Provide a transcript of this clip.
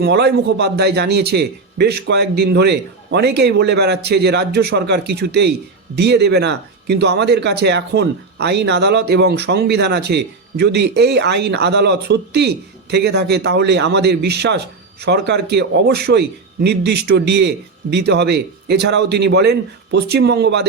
মলয় মুখোপাধ্যায় জানিয়েছে, বেশ কয়েকদিন ধরে অনেকেই বলে বেড়াচ্ছে যে রাজ্য সরকার কিছুতেই দিয়ে দেবে না, কিন্তু আমাদের কাছে এখন আইন আদালত এবং সংবিধান আছে। যদি এই আইন আদালত সত্যি থেকে থাকে, তাহলে আমাদের বিশ্বাস সরকারকে অবশ্যই নির্দিষ্ট ডিএ দিতে হবে। এছাড়াও তিনি বলেন, পশ্চিমবঙ্গ বাদে।